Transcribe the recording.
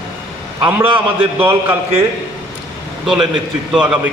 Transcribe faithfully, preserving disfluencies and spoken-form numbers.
আমরা আমাদের দল কালকে দলের নেতৃত্ব আগামী।